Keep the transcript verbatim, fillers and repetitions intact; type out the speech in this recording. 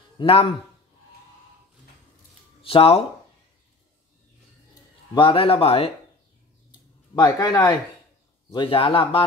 năm, sáu và đây là bảy. bảy cây này với giá là ba.